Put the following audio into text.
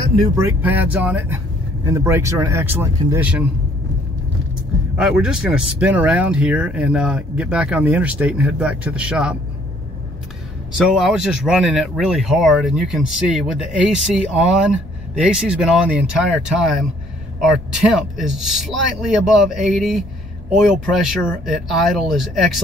New brake pads on it, and the brakes are in excellent condition. All right, we're just gonna spin around here and get back on the interstate and head back to the shop. So I was just running it really hard, and you can see with the AC on, the AC's been on the entire time. Our temp is slightly above 80. Oil pressure at idle is excellent.